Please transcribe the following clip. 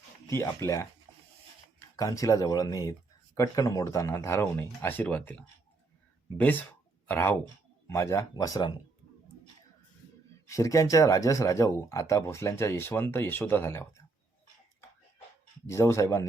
ती आपल्या कानशिलाजवळ नेत कटकन मोडताना धारवने आशीर्वाद दिला. बेस राहो माझ्या वासरांनो. शिर्क्यांच्या राजस राजाऊ आता भोसल्यांच्या यशवंत यशोदा झाल्या होत्या. जिजाऊसाहेबांनी.